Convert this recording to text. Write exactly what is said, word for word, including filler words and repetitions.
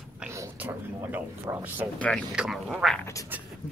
I will turn you into a frog so bad you become a rat.